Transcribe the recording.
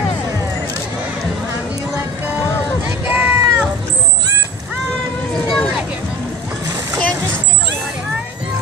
Have you let go? Good girl! Can't just get the water.